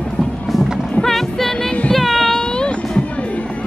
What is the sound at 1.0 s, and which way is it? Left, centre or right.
Music, centre.